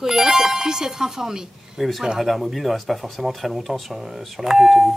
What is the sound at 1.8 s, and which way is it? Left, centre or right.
Speech, centre.